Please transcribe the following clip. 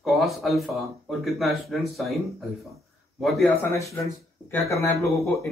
Cos alpha और कितना है student sine alpha. बहुत ही आसान है स्टूडेंट्स, क्या करना है आप लोगों को?